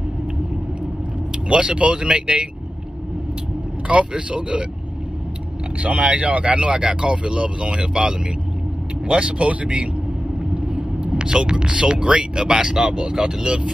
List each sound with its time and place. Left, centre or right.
1.5 s speech: right
3.8 s speech: right
5.8 s speech: right
6.8 s speech: right
9.1 s speech: right
10.5 s vehicle: right
11.1 s speech: right